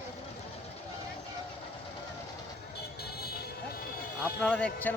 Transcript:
আপনারা দেখছেন।